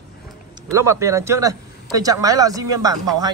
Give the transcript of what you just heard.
Lốc mặt tiền là trước đây. Tình trạng máy là zin nguyên bản, bảo hành.